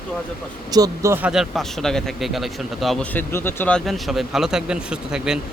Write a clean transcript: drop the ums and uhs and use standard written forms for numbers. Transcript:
14,500 টাকায় থাকবে এই কালেকশনটা। তো অবশ্যই দ্রুত চলে আসবেন। সবাই ভালো থাকবেন, সুস্থ থাকবেন।